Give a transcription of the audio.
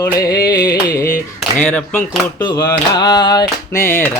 നേരപ്പം കൂട്ടുവാനായി നേര.